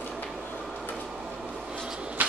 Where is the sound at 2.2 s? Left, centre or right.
Right.